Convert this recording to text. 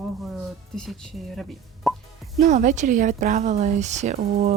Тисячі рабів. Ну а ввечері я відправилась у